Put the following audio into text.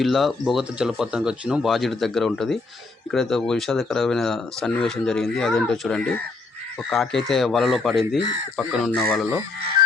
జిల్లా బొగత జలపాతానికి వచ్చినాం. వాజేడు దగ్గర ఉంటుంది. ఇక్కడైతే ఒక విషాదకరమైన సన్నివేశం జరిగింది. అదేంటో చూడండి. ఒక కాకి అయితే వలలో పడింది, పక్కన ఉన్న వలలో.